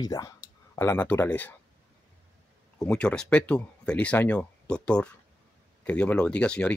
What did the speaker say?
Vida, a la naturaleza. Con mucho respeto, feliz año, doctor. Que Dios me lo bendiga, señor.